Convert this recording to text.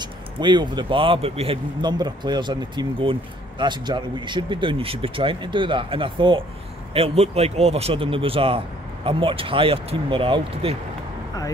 Way over the bar, but we had a number of players in the team going, that's exactly what you should be doing, you should be trying to do that. And I thought it looked like all of a sudden there was a much higher team morale today.